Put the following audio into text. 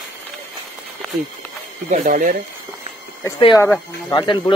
ढलेर यस्तै हो, अब ढल्छन् बुढो।